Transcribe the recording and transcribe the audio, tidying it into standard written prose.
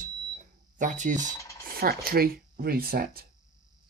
That is factory reset.